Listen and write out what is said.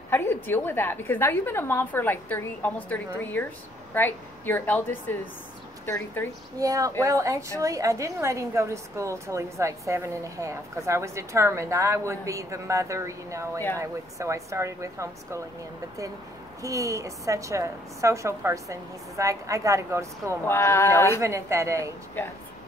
How do you deal with that? Because now you've been a mom for like 30, almost 33 years, right? Your eldest is 33? Yeah, well, actually, I didn't let him go to school till he was like 7.5 because I was determined I would be the mother, you know, and I would. So I started with homeschooling him. But then he is such a social person. He says, I got to go to school, Mom, you know, even at that age. Yes.